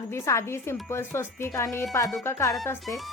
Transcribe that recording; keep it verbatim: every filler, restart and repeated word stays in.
अगदी साधी सिंपल स्वस्तिक आणि पादुका काढत असते.